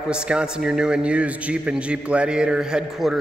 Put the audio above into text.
Wisconsin, your new and used Jeep and Jeep Gladiator headquarters.